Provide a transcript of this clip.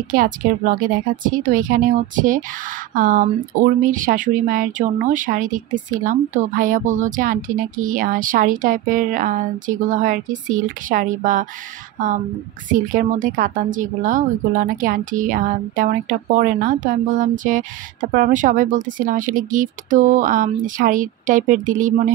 আজকের ব্লগে দেখাচ্ছি। তো এখানে হচ্ছে উর্মির শাশুড়ি মায়ের জন্য শাড়ি দেখতেছিলাম। তো ভাইয়া বলল যে আন্টি নাকি শাড়ি টাইপের যেগুলো হয় আর কি, সিল্ক শাড়ি বা সিল্কের মধ্যে কাতান যেগুলো, ওইগুলো নাকি আন্টি তেমন একটা পরে না। তো আমি বললাম যে, তারপর আমরা সবাই বলতেছিলাম আসলে গিফট তো শাড়ি টাইপের দিলেই মনে